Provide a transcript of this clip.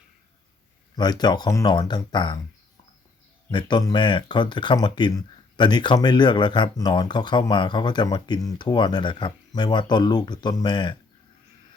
รอยเจาะของหนอนต่างๆ ในต้นแม่เขาจะเข้ามากิน แต่นี้เขาไม่เลือกแล้วครับ หนอนเขาเข้ามาเขาก็จะมากินทั่วนั่นแหละครับ ไม่ว่าต้นลูกหรือต้นแม่